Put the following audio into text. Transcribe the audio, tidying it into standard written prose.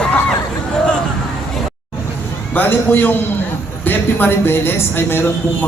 Bali po yung BFP Mariveles ay mayroon pong